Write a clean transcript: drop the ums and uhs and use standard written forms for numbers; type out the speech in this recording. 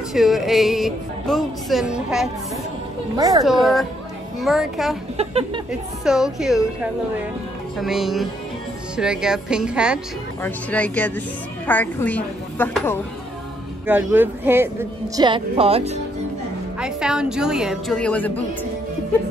To a boots and hats store. Merca. It's so cute. I love it. I mean, should I get a pink hat or should I get this sparkly buckle? God, we've hit the jackpot. I found Julia. If Julia was a boot.